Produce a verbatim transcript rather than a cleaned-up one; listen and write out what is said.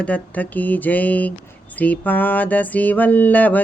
Datta key Jai. Sripada Srivallabha.